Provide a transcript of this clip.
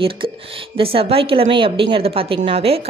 இருக்குது. இந்த செவ்வாய்க்கிழமை அப்படிங்கிறது பார்த்திங்கனாவே.